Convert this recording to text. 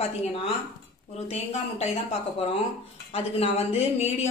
பார்த்தீங்கன்னா ஒரு தேங்காய் மிட்டாய் தான் பார்க்க போகிறோம். அதுக்கு நான் வந்து மீடியம்.